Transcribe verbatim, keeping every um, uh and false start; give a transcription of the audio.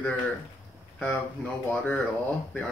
Either have no water at all, they aren't.